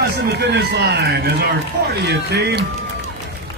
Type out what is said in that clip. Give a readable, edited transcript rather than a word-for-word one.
Crossing the finish line is our 40th team.